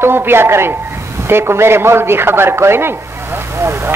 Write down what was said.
توں پیا کریں، تیکوں میرے مل دی خبر کوئی نہیں۔